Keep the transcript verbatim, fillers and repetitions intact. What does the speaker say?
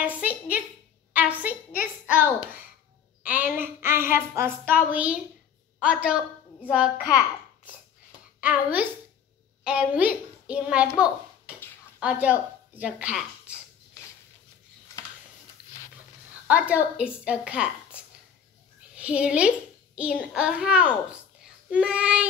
I'm six years, I'm six years old, and I have a story, Otto the Cat. I read and read in my book, Otto the Cat. Otto is a cat. He lives in a house. My.